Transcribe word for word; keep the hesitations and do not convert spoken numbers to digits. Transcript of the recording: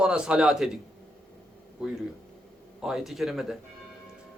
Ona salat edin buyuruyor. Ayet-i kerimede.